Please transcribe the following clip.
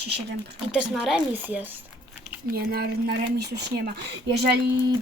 I też na remis jest. Nie, na remis już nie ma. Jeżeli